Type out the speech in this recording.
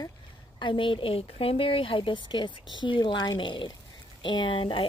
I made a cranberry hibiscus key limeade, and I